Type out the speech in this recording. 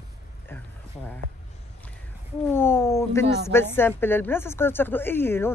وبالنسبة لل simple البنات تقدروا تاخذوا اي لون.